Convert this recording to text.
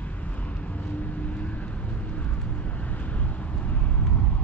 (no speech)